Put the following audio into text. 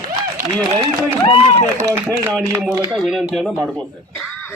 ಈ ರೈತರಿಗೆ ಸ್ಪಂದಿಸಬೇಕು ಅಂತ ಹೇಳಿ ನಾನು ಈ ಮೂಲಕ ವಿನಂತಿಯನ್ನು ಮಾಡ್ಕೊತೇನೆ.